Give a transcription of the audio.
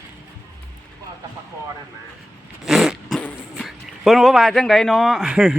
เพิ่นว่าจังใดเนาะ